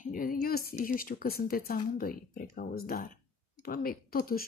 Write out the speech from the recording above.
Eu știu că sunteți amândoi precauți, dar probabil totuși.